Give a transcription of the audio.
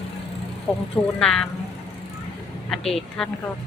คงชูนาม อดีตท่านก็